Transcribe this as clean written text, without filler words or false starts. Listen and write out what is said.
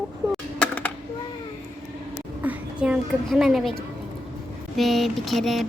Ah, yangın, hemen eve gitmeliyim. Ve bir kere.